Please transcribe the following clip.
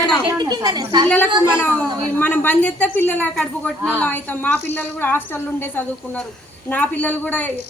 పిల్లలకు మనం బంద్ చేస్తే పిల్లల కడుపు కొట్టిన వాళ్ళం అవుతాం. మా పిల్లలు కూడా హాస్టల్లో ఉండే చదువుకున్నారు. నా పిల్లలు కూడా.